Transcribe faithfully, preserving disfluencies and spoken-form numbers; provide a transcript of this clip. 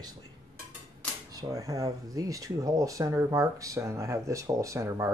So I have these two hole center marks and I have this hole center mark.